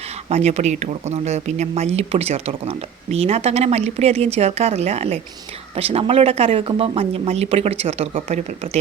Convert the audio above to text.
മഞ്ഞൾപ്പൊടി ഇട്ട് കൊടുക്കുന്നുണ്ട്. പിന്നെ മല്ലിപ്പൊടി ചേർത്ത് കൊടുക്കുന്നുണ്ട്. മീനകത്ത് അങ്ങനെ മല്ലിപ്പൊടി അധികം ചേർക്കാറില്ല അല്ലേ? പക്ഷേ നമ്മളിവിടെ കറി വെക്കുമ്പോൾ മല്ലിപ്പൊടി കൂടി ചേർത്ത് കൊടുക്കും. അപ്പോൾ ഒരു പ്രത്യേക.